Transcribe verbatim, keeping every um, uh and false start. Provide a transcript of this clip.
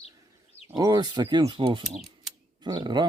Ось таким способом. Все, рам.